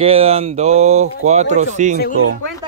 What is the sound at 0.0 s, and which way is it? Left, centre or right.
Mantra, centre.